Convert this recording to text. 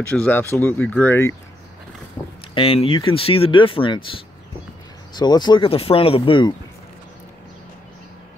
Which is absolutely great. And you can see the difference. So let's look at the front of the boot.